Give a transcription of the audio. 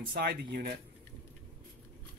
Inside the unit.